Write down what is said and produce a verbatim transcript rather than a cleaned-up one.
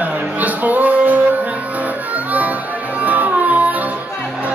This morning.